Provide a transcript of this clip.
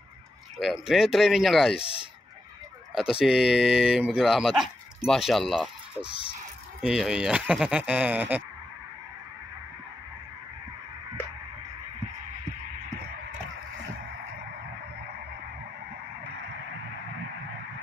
Ayan, training niya guys. Ito si Mudir Ahmad. Mashallah. Iya.